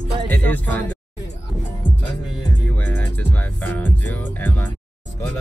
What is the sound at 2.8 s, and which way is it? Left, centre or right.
Music, centre.